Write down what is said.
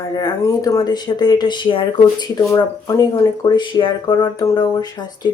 আর আমি তোমাদের সাথে এটা শেয়ার করছি, তোমরা অনেক অনেক করে শেয়ার করো আর তোমরা ওর শাস্তি।